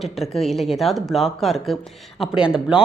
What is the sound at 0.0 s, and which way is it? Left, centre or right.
Speech, centre.